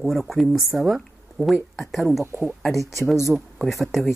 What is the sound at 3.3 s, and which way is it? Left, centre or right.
Speech, centre.